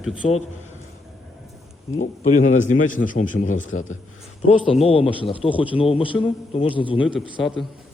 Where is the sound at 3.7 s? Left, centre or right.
Left.